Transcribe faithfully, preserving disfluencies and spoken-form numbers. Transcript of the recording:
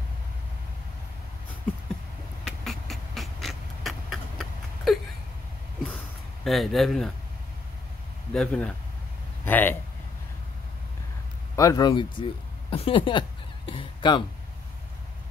Hey, Davina. Davina. Hey. What's wrong with you? Come.